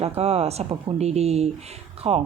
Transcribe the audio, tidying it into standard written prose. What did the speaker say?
แล้วก็สรรพคุณดีๆ ของ